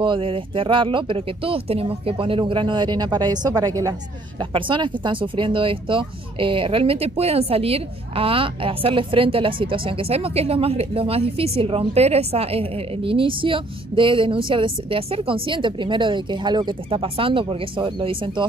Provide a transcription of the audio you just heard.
De desterrarlo, pero que todos tenemos que poner un grano de arena para eso, para que las personas que están sufriendo esto realmente puedan salir a hacerle frente a la situación, que sabemos que es lo más difícil, romper el inicio de denunciar, de hacer consciente primero de que es algo que te está pasando, porque eso lo dicen todos.